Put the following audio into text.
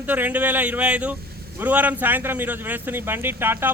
2025 గురువారం సాయంత్రం ఈరోజు వేస్తున్న ఈ బండి టాటా.